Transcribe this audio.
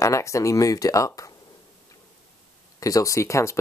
And accidentally moved it up, because obviously you can split